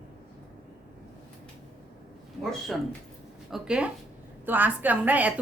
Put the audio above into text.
ঘর্ষণ। ওকে, তো আজকে আমরা এত।